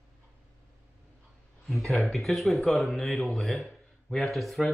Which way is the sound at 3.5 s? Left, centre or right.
Centre.